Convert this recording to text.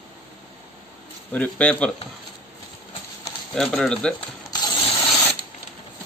ഒരു പേപ്പർ എടുത്ത്.